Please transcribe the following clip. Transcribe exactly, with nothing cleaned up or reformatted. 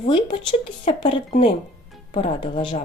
Вибачитися перед ним, порадила жаба.